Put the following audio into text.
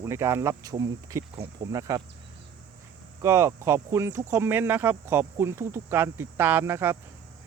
ในการรับชมคลิปของผมนะครับ ก็ขอบคุณทุกคอมเมนต์นะครับ ขอบคุณทุกๆการติดตามนะครับ